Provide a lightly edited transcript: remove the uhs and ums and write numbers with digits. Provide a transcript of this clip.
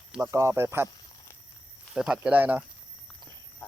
แล้วก็ไปผัด ไปผัดก็ได้นะ